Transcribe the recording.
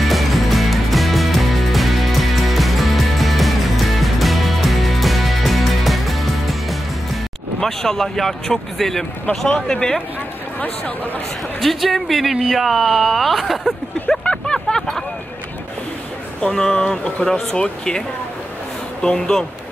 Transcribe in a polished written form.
Maşallah ya, çok güzelim. Maşallah de be. Maşallah maşallah. Cicem benim ya. Anam o kadar soğuk ki. Dondum.